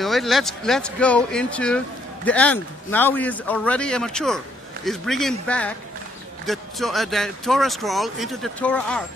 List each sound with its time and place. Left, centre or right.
0.0 s speech: centre